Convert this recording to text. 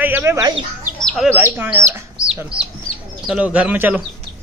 अबे भाई, अबे भाई कहाँ जा रहा है? चलो चलो घर में चलो।